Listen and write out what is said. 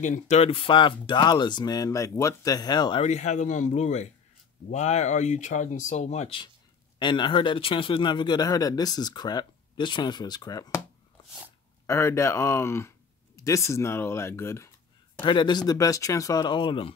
$35, man. Like, what the hell? I already have them on Blu-ray. Why are you charging so much? And I heard that the transfer is not very good. I heard that this is crap. This transfer is crap. I heard that this is not all that good. I heard that this is the best transfer out of all of them.